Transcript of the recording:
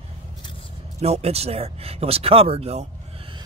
Nope, it's there. It was covered, though.